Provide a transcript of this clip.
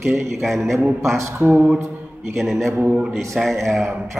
Okay, you can enable passcode, you can enable the sign.